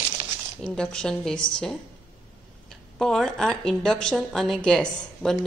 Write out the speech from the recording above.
Induction base છે, પણ આ ઇન્ડક્શન અને ગેસ બંને.